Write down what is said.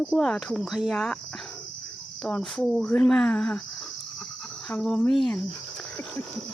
นึกว่าถุงขยะ ตอนฟูขึ้นมาค่ะ บ่แม่น